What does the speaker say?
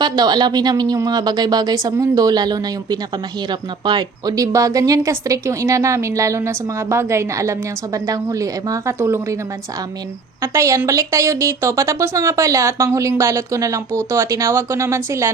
Dapat daw alamin namin yung mga bagay-bagay sa mundo, lalo na yung pinakamahirap na part. O di ba ganyan ka-strict yung ina namin, lalo na sa mga bagay na alam niyang sa bandang huli ay makakatulong rin naman sa amin. At ayan, balik tayo dito. Patapos na nga pala at panghuling balot ko na lang po to at tinawag ko naman sila.